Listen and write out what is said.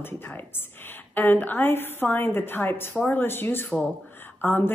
Types. And I find the types far less useful than